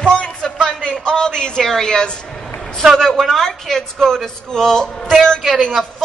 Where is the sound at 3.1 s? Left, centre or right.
Centre.